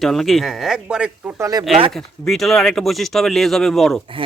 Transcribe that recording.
নাকি? হ্যাঁ, একবারে টোটালে ব্ল্যাক। বিটলের আরেকটা বৈশিষ্ট্য হবে লেজ হবে বড়। হ্যাঁ।